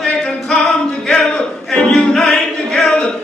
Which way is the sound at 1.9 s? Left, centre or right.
Centre.